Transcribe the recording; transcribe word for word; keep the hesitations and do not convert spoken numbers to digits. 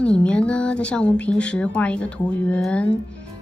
里面呢，再像我们平时画一个椭圆。